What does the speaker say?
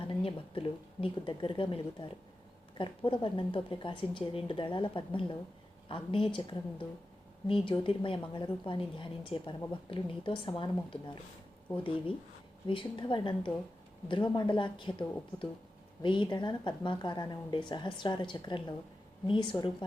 అనన్య భక్తులు నీకు దగ్గరగా మెలుగుతారు. కర్పూర వర్ణంతో ప్రకాశించే రెండు దళాల పద్మంలో ఆగ్నేయ చక్రంలో నీ జ్యోతిర్మయ మంగళరూపాన్ని ధ్యానించే పరమభక్తులు నీతో సమానమవుతున్నారు. ఓ దేవి, విశుద్ధ వర్ణంతో ధ్రువమండలాఖ్యతో ఒప్పుతూ 1000 దళాల పద్మాకారాన ఉండే సహస్రార చక్రంలో నీ స్వరూపాన్ని.